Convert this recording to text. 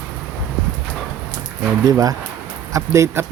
Eh, di ba? Update.